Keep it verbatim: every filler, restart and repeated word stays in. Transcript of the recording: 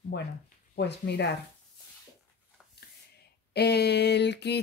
Bueno, pues mirar. El kit.